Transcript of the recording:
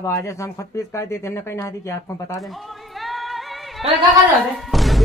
आज हम खुद पेश कर देते, हमने कहीं ना दी कि आपको बता दें। अरे क्या कर रहे थे?